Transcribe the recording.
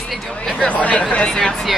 They don't ever order the desserts here.